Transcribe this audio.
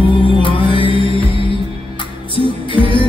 ไว้ ทุกคืน